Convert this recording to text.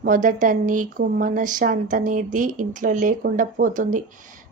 మొదట నీకు మనశ్శాంతి అనేది ఇంట్లో లేకుండా పోతుంది.